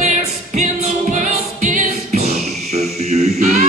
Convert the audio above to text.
In the world is.